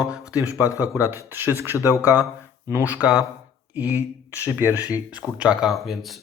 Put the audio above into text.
W tym przypadku akurat 3 skrzydełka, nóżka i 3 piersi z kurczaka, więc